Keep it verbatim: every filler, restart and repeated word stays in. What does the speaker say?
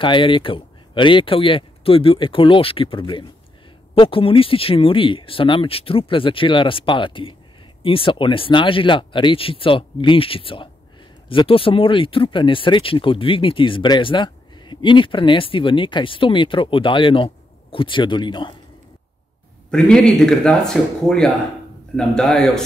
Kaj je rekel? Rekel je, to je bil ekološki problem. Po komunistični moriji so namreč trupla začela razpadati in so onesnažila rečico Glinščico. Zato so morali trupla nesrečnikov dvigniti iz brezna in jih prenesti v nekaj sto metrov oddaljeno Kucjo dolino. Primeri degradacije okolja nam dajejo.